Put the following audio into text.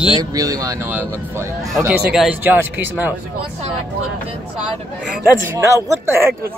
I really want to know what it looks like. Okay, so guys, Josh, peace him out. One time I clipped inside of it. That's not, what the heck was